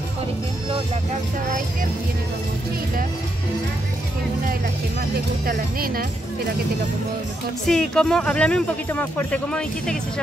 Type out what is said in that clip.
Por ejemplo, la calza biker viene con mochila, que es una de las que más les gusta a las nenas. Espera que te lo acomodo mejor. Sí, ¿cómo? Háblame un poquito más fuerte. ¿Cómo dijiste que se llama?